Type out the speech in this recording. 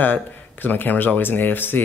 Because my camera's always in AFC.